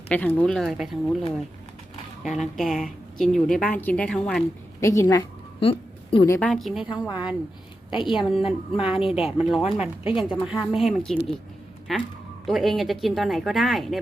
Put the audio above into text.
ไปทางนู้นเลย ไปทางนู้นเลย อย่ารังแก กินอยู่ในบ้านกินได้ทั้งวัน ได้ยินไหมหึอยู่ในบ้านกินได้ทั้งวัน แต่เอียมันมาเนี่ยแดดมันร้อนมัน แล้วยังจะมาห้ามไม่ให้มันกินอีก ฮะ ตัวเองอยากจะกินตอนไหนก็ได้ใน